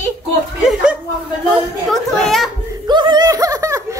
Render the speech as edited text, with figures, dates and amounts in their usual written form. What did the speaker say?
គោះទ្វារចង់មកទៅលើ គោះទ្វារគោះទ្វារ។